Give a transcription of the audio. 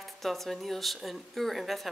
Dat we Niels een uur in bed hebben.